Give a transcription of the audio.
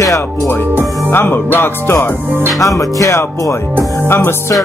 Cowboy, I'm a rock star, I'm a cowboy, I'm a